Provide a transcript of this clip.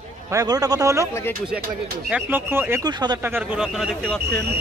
ভাইয়া গরুটা কত হলো? 1,21,000, 1,21,000 টাকার গরু আপনারা দেখতে পাচ্ছেন।